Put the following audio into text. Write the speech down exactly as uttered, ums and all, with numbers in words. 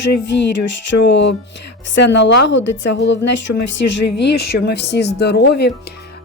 Вірю, що все налагодиться. Головне, що ми всі живі, що ми всі здорові.